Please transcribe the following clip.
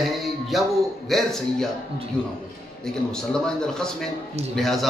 हैं या वो गैर सहिया क्यों ना हो, लेकिन मुसल्लमा इंदल ख़स्म है, लिहाजा।